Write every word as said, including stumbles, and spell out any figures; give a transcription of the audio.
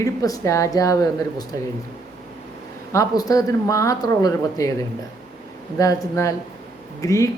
Oedipus രാജാവ് എന്നൊരു പുസ്തകം എഴുതി. ആ പുസ്തകത്തിന് മാത്രമുള്ളൊരു പ്രത്യേകതയുണ്ട്. എന്താണെന്ന് വെച്ചെന്നാൽ ഗ്രീക്ക്.